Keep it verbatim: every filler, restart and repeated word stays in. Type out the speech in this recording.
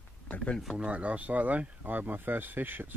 Eventful night last night though. I had my first fish at